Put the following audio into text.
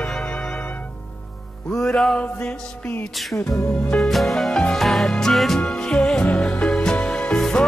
Would all this be true if I didn't care?